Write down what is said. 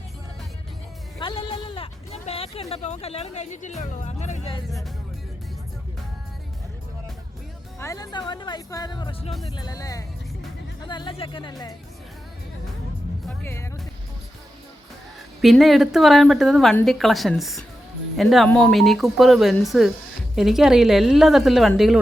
അല്ലല്ലല്ല, ഞാൻ ബാക്ക് കണ്ടപ്പോ അവൻ കല്യാണം കഴിഞ്ഞിട്ടില്ലുള്ളൂ, അങ്ങനെ വിചാരിച്ചു. അതിലെന്താ, അവന്റെ വൈഫായത് പ്രശ്നമൊന്നും ഇല്ലല്ലോ അല്ലേ? അത് നല്ല ചെക്കനല്ലേ? ഓക്കെ, ഞങ്ങൾ. പിന്നെ എടുത്തു പറയാൻ പറ്റുന്നത് വണ്ടി കളക്ഷൻസ്. എന്റെ അമ്മ, മിനി കൂപ്പർ, ബെൻസ്, എനിക്കറിയില്ല, എല്ലാ തരത്തിലുള്ള വണ്ടികളും.